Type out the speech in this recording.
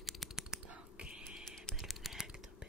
Ok, perfecto.